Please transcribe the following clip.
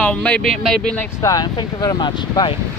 Maybe next time. Thank you very much. Bye.